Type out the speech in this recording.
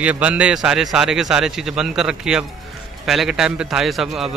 ये बंद है, ये सारे के सारे चीज़ें बंद कर रखी है। अब पहले के टाइम पे था ये सब, अब।